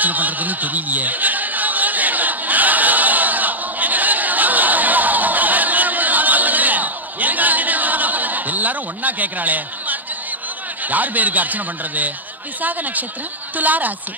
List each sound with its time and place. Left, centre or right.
0.0 s a sound: right
10.9 s a man's voice: right
13.6 s a man's voice: right